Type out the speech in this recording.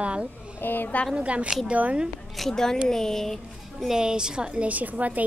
העברנו גם חידון לשכבות ה'.